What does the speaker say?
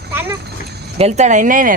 గెలుతాడా ఎన్నైనా?